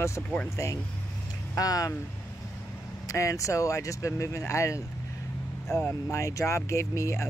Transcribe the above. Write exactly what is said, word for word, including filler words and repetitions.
Most important thing. Um, and so I just been moving. I, um, my job gave me a